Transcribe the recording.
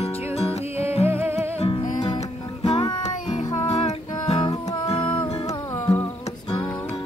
Juliet, and my heart knows.